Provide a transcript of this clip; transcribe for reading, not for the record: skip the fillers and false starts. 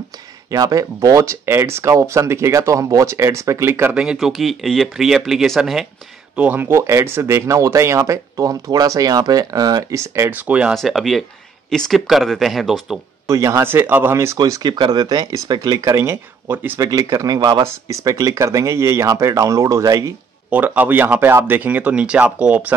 यहाँ पे watch ads का ऑप्शन दिखेगा, तो हम वॉच एड्स पे क्लिक कर देंगे, क्योंकि ये फ्री एप्लीकेशन है तो हमको एड्स देखना होता है यहाँ पे। तो हम थोड़ा सा यहाँ पे इस एड्स को यहाँ से अभी स्किप कर देते हैं दोस्तों। तो यहाँ से अब हम इसको स्किप कर देते हैं, इस पर क्लिक करेंगे और इस पर क्लिक करने के बाद बस इस पर क्लिक कर देंगे, ये यहाँ पे डाउनलोड हो जाएगी। और अब यहाँ पे आप देखेंगे तो नीचे आपको ऑप्शन